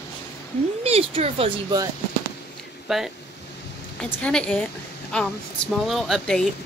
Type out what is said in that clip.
Mr. Fuzzybutt. But it's kind of it. Small little update.